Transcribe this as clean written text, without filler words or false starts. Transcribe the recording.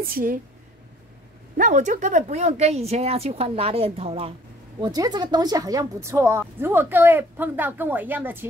奇，那我就根本不用跟以前一样去换拉链头啦。我觉得这个东西好像不错哦。如果各位碰到跟我一样的情。